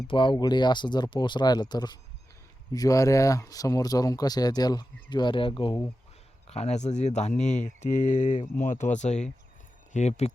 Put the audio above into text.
अवघड आहे. असं जर पाऊस राहिला तर ज्वाऱ्या समोर चालून कशा येतील? ज्वाऱ्या, गहू, खाण्याचं जे धान्य आहे ते महत्त्वाचं आहे. हे पीक.